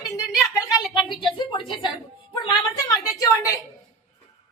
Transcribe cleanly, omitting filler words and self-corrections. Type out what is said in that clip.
నిందిండి ఆ పిల్లకాయల్ని పంపించేసి పొడి చేశారు. ఇప్పుడు మా మనిషిని మాకు తెచ్చివ్వండి.